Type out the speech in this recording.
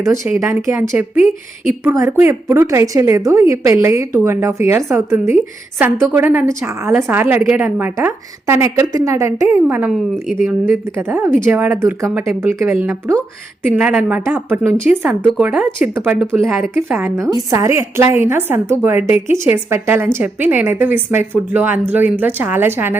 ఏదో చేయడానికి అని చెప్పి ఇప్పుడు వరకు ఎప్పుడూ ట్రై చేయలేదు. ఈ పెళ్ళయి 2.5 ఇయర్స్ అవుతుంది. సంతు కూడా నన్ను చాలా సార్లు అడిగాడు అనమాట. తను ఎక్కడ తిన్నాడంటే, మనం ఇది ఉంది కదా విజయవాడ దుర్గమ్మ టెంపుల్కి వెళ్ళినప్పుడు తిన్నాడనమాట. అప్పటి నుంచి సంతు కూడా చింతపండు పులిహారకి ఫ్యాన్. ఈసారి ఎట్లా అయినా సంతు బర్త్డేకి చేసి పెట్టాలని చెప్పి నేనైతే విస్మై ఫుడ్లో అందులో ఇందులో చాలా ఛానల్.